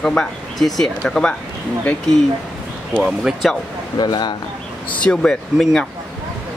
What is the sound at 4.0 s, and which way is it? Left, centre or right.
Speech, left.